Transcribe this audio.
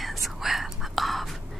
Worth of.